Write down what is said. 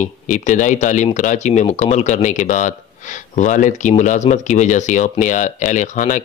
इब्तदाई तालीम कराची में मुकम्मल करने के बाद वालिद की मुलाजमत की वजह से अपने अहल खाना।